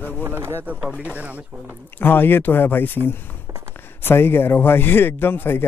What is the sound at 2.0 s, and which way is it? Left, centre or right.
Speech, left.